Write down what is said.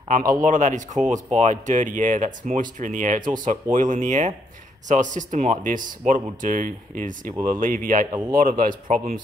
A lot of that is caused by dirty air, that's moisture in the air. It's also oil in the air. So a system like this, what it will do is it will alleviate a lot of those problems.